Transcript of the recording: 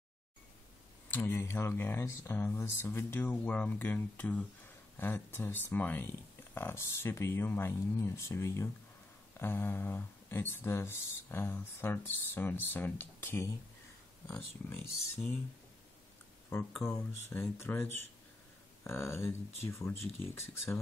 Okay, hello guys, this is a video where I'm going to test my CPU, my new CPU. It's this 3770K, as you may see, 4 cores, 8 threads, GeForce GTX 670.